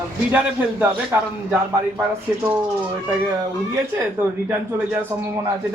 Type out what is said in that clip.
বিডারে ফেলতে হবে, কারণ যার বাড়ির পায়রা সে তো এটাকে উড়িয়েছে, তো রিটার্ন চলে যাওয়ার সম্ভাবনা আছে।